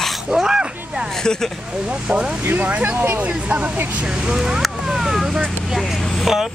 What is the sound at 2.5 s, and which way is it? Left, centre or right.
Speech, right.